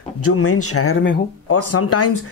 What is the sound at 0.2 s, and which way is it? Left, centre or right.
Speech, left.